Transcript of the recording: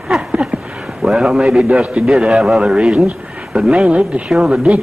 Well, maybe Dusty did have other reasons, but mainly to show the